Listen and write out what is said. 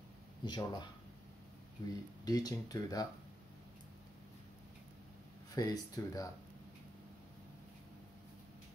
Inshallah, we reaching to the phase to the.